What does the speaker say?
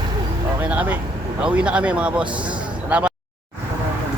Okay na kami. Pauwi na kami, mga boss. Salamat.